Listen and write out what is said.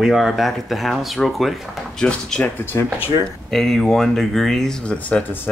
We are back at the house real quick just to check the temperature. 81 degrees was it set to